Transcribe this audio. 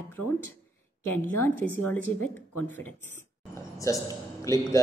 Background can learn physiology with confidence. Just click the